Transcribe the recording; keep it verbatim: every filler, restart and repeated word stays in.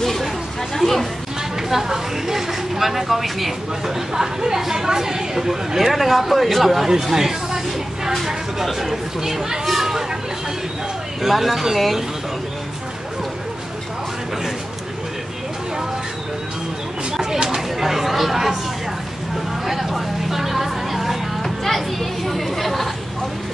Mana komik ni? Mira dengan apa? It's good. It's nice. Mana kuning?